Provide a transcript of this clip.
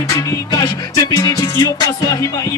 Me engajo, independente que eu faço a rima.